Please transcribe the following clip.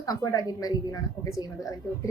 Comfort ആക്കിയിട്ടുള്ള രീതിയിലാണ് ഒക്കെ ചെയ്യുന്നത്. അതെനിക്ക് ഒത്തിരി.